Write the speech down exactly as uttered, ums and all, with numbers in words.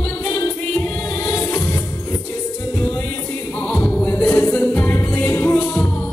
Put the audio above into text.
It's just a noisy hall where there's a nightly brawl.